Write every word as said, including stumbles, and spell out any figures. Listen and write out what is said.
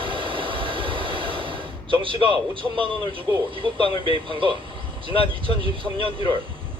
정 씨가 오천만 원을 주고 이곳 땅을 매입한 건 지난 이천이십삼 년 일월.